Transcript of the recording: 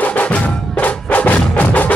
(no speech)